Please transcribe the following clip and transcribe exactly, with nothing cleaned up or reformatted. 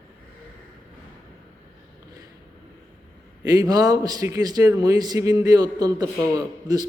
এই ভাব শ্রীকৃষ্ণের মহিষীবৃন্দে অত্যন্ত।